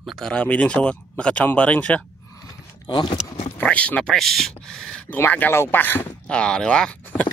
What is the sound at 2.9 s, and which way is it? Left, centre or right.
Speech, left.